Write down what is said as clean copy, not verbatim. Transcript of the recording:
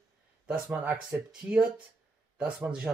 Dass man akzeptiert, dass man sich an